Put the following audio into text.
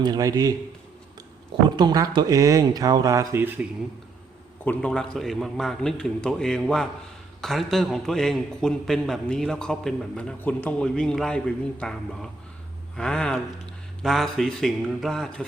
อย่างไรดี คุณต้องรักตัวเอง ชาวราศีสิงห์ คุณต้องรักตัวเองมากๆ นึกถึงตัวเองว่า character ของตัวเอง คุณเป็นแบบนี้แล้วเขาเป็นแบบนั้นนะคุณต้องไปวิ่งไล่ไปวิ่งตามเหรอ ราศีสิงห์ราช